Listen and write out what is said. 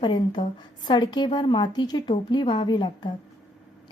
पर्यंत सडकेवर मातीची टोपली वाहावी लागतात.